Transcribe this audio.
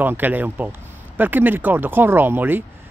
Anche lei un po', perché mi ricordo con Romoli.